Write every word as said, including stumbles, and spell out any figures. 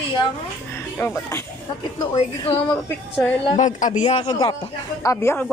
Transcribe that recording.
Sakit lo, oy, ko nga mapicture lang. Bag, abiya ka gwapa. Abiya ka.